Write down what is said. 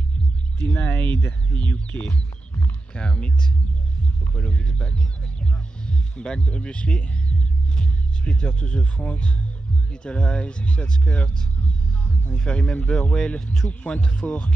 Denied UK car meet, couple of weeks back. Back obviously, splitter to the front, little eyes, side skirt, and if I remember well, 2.4.